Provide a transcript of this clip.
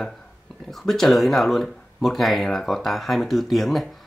Không biết trả lời thế nào luôn ấy. Một ngày là có 24 tiếng này.